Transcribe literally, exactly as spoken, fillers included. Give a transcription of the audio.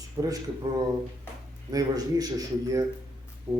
Суперечка про найважніше, що є у